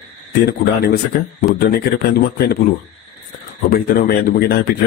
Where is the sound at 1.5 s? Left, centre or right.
Left.